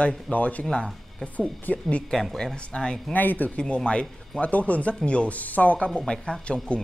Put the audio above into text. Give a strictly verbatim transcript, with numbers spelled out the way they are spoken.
Đây, đó chính là cái phụ kiện đi kèm của em ét i ngay từ khi mua máy cũng đã tốt hơn rất nhiều so các bộ máy khác trong cùng.